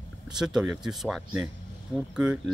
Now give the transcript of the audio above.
Cet objectif soit atteint, pour que